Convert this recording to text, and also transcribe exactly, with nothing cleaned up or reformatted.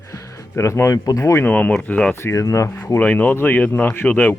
Teraz mamy podwójną amortyzację, jedna w hulajnodze, jedna w siodełku.